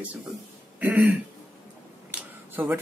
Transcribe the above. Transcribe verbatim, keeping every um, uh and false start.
Simple. So what